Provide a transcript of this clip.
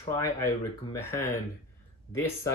Try, I recommend this.